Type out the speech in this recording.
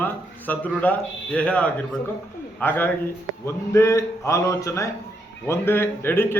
ಸದೃಢ ದೇಹ ಆಗಿರಬೇಕು. ಹಾಗಾಗಿ ಒಂದೇ ಆಲೋಚನೆ, ಒಂದೇ ಡೆಡಿಕೇಶನ್.